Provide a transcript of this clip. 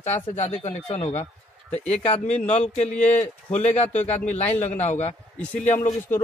50 से ज़्यादा कनेक्शन होगा तो एक आदमी नल के लिए खोलेगा तो एक आदमी लाइन लगना होगा, इसीलिए हम लोग इसको।